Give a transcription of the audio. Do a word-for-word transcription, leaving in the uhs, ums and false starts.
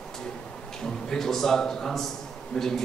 Und Petrus sagt, du kannst mit dem